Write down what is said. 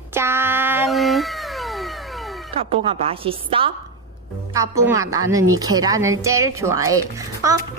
짠! 까봉아 맛있어? 까봉아, 나는 이 계란을 제일 좋아해. 어?